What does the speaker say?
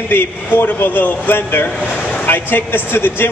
The portable little blender. I take this to the gym.